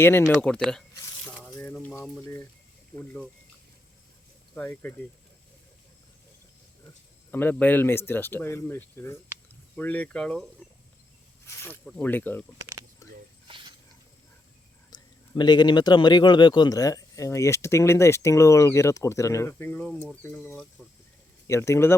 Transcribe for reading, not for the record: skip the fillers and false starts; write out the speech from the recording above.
ಏನೇನು ಮೇವು ಕೊಡ್ತೀರಾ? ನಾವೇನು ಮಾಮೂಲಿ ಹುಲ್ಲು, ರಾಯಿ ಕಡ್ಡಿ. ಆಮೇಲೆ ಬಯಲಲ್ಲಿ ಮೇಯಿಸ್ತೀರಾ ಅಷ್ಟೇ? ಬಯಲು ಮೇಯಿಸ್ತೀವಿ. ಹುಳ್ಳಿ ಕಾಳು ಹಾಕ್ಕೊಡ್ತೀವಿ. ಹುಳ್ಳಿ ಕಾಳು ಕೊಡ್ತೀರಾ. ಆಮೇಲೆ ಈಗ ನಿಮ್ಮ ಹತ್ರ ಮರಿಗಳು ಬೇಕು ಅಂದರೆ ಎಷ್ಟು ತಿಂಗಳಿಂದ ಎಷ್ಟು ತಿಂಗಳು ಒಳಗಿರೋದು ಕೊಡ್ತೀರಾ ನೀವು? 2 ತಿಂಗಳು, 3 ತಿಂಗಳ ಒಳಗೆ ಕೊಡ್ತೀವಿ. 2 ತಿಂಗಳಿಂದ.